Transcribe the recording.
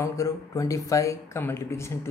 Count करो, 25 का multiplication 2।